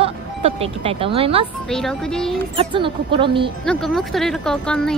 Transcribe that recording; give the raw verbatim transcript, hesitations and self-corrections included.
撮っていきたいと思います。 Vlog です。初の試み。なんかうまく撮れるかわかんない。